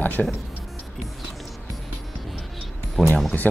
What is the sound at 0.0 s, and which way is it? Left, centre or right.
Speech, left.